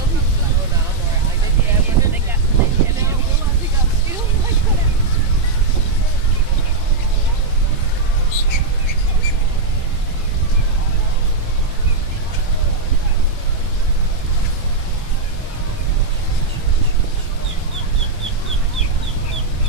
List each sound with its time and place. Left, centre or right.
1.6 s wind noise: right